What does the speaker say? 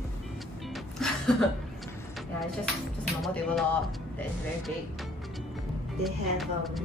Yeah, it's just a normal table lor that is very big. They have.